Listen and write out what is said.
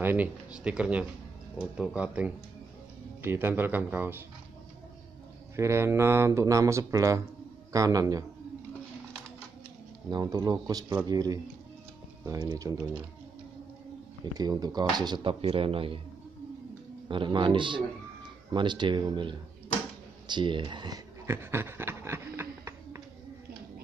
Nah, ini stikernya untuk cutting, ditempelkan kaos Virena untuk nama sebelah kanan ya. Nah, untuk logo sebelah kiri. Nah, ini contohnya. Iki untuk kaos setap Virena iki. Arek manis. Manis dewe pemirsa. Cie.